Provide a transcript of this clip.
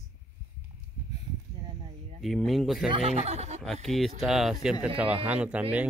De la Navidad. Y Mingo también aquí está siempre trabajando también.